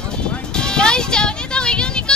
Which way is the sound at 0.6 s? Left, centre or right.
Centre.